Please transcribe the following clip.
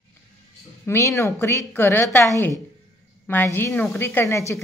मी नोकरी करत आहे. माझी नोकरी करण्याची.